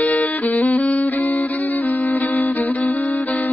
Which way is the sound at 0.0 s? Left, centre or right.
Left.